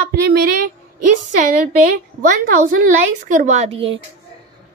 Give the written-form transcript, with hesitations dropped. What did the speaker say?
आपने मेरे इस चैनल पे 1000 लाइक्स करवा दिए।